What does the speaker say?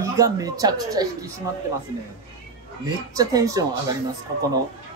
身がめちゃくちゃ引き締まってますね。めっちゃテンション上がります、ここの。